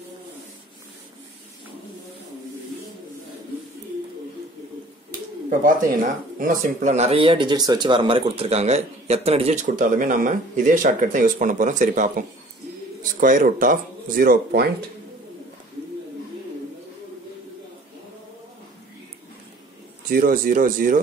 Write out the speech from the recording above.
இப்போ பார்த்தீங்கன்னா இன்னும் சிம்பிளாக நிறைய டிஜிட்ஸ் வச்சு வர மாதிரி கொடுத்துருக்காங்க. எத்தனை டிஜிட்ஸ் கொடுத்தாலுமே நம்ம இதே ஷார்ட்கட் தான் யூஸ் பண்ண போகிறோம். சரி பார்ப்போம். Square root of 0.000.